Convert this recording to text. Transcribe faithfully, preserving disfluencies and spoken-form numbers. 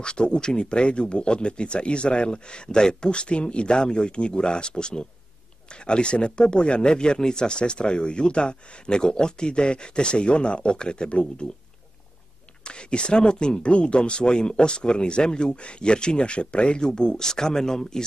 Što učini preljubu odmetnica Izrael, da je pustim i dam joj knjigu raspusnu. Ali se ne poboja nevjernica sestra joj Juda, nego otide, te se i ona okrete bludu. I sramotnim bludom svojim oskvrni zemlju, jer činjaše preljubu s kamenom iz